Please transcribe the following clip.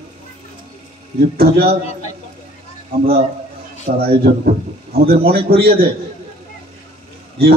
যে পূজা আমরা তার আয়োজন করি, আমাদের মনে করিয়ে দেয় যে।